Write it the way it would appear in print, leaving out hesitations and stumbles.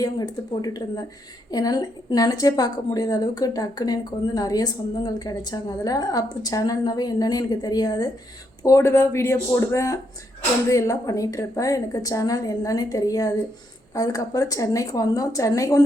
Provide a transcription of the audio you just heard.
எடுத்து போட்டுகிட்ருந்தேன். என்னால் நினச்சே பார்க்க முடியாத அளவுக்கு டக்குன்னு எனக்கு வந்து நிறைய சொந்தங்கள் கிடைச்சாங்க. அதில் அப்போ சேனல்னாவே என்னென்னு எனக்கு தெரியாது. போடுவேன், வீடியோ போடுவேன், வந்து எல்லாம் பண்ணிகிட்ருப்பேன். எனக்கு சேனல் என்னன்னே தெரியாது. அதுக்கப்புறம் சென்னைக்கு வந்தோம். சென்னைக்கு வந்து.